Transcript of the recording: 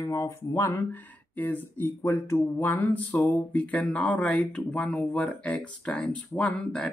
Of 1 is equal to 1. So we can now write 1 over x times 1, that